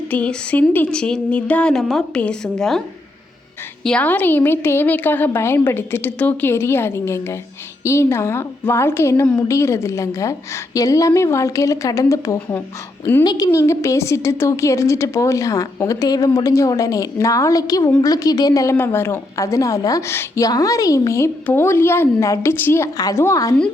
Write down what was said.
சிந்திச்சு நிதானமாக பேசுங்க. யாரையுமே தேவைக்காக பயன்படுத்திட்டு தூக்கி எறியாதீங்கங்க. ஏன்னா வாழ்க்கை என்ன முடிகிறது இல்லைங்க. எல்லாமே வாழ்க்கையில் கடந்து போகும். இன்றைக்கி நீங்கள் பேசிட்டு தூக்கி எறிஞ்சிட்டு போகலாம், உங்கள் தேவை முடிஞ்ச உடனே. நாளைக்கு உங்களுக்கு இதே நிலைமை வரும். அதனால யாரையுமே போலியாக நடித்து, அதுவும் அன்பு.